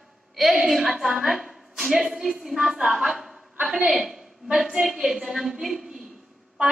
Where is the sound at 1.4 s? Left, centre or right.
Centre.